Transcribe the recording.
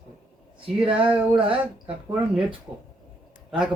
చీర కూడా కట్టుకోవడం నేర్చుకో. రాక.